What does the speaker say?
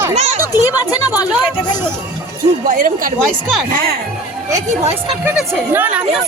না তো ক্লিপ আছে না বলো। কেটে ফেলবো তো। এরকম কাটবো। ভয়েস কাট? হ্যাঁ। এ কি ভয়েস কাট কেটেছে? না না, আমি তো।